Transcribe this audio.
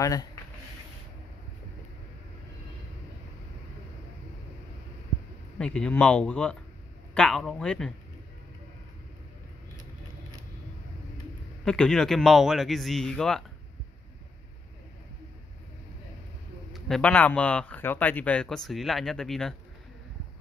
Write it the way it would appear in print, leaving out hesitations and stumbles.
Này. Này kiểu như màu các bạn, cạo nó cũng hết này. Nó kiểu như là cái màu hay là cái gì các bạn. Này, bác nào mà khéo tay thì về có xử lý lại nhá, tại vì là.